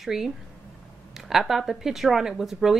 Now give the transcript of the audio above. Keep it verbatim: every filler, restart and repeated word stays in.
Tree. I thought the picture on it was really